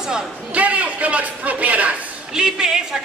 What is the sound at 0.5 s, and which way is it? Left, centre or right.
Speech, right.